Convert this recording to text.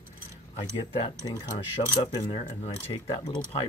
I get that thing kind of shoved up in there, and then I take that little pipe.